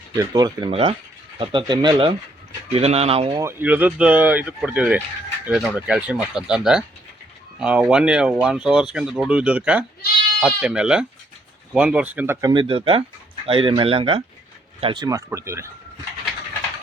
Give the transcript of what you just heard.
ಇಲ್ಲಿ ತೋರಿಸ್ತೀನಿ ನಿಮಗೆ. 10 10 ml ಇದನ್ನು ನಾವು ಇಳ್ದದ್ದು ಇದಕ್ಕೆ ಕೊಡ್ತೀವಿ ರೀ. ಇದು ನೋಡಿರಿ, ಕ್ಯಾಲ್ಸಿಯಂ ಅಷ್ಟು ಅಂತಂದು. 1 ವರ್ಷಕ್ಕಿಂತ ದೊಡ್ಡ ಇದ್ದದಕ್ಕೆ 10 ml, ಒಂದು ವರ್ಷಕ್ಕಿಂತ ಕಮ್ಮಿ ಇದ್ದದಕ್ಕೆ 5 ml ಹಂಗೆ ಕ್ಯಾಲ್ಸಿಯಂ ಅಷ್ಟು ಕೊಡ್ತೀವಿ ರೀ.